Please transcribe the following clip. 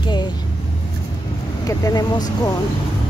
Que tenemos con